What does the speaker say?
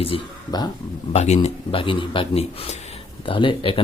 বা বাগিনী, বাগিনী, বাগ্নি। তাহলে এখানে।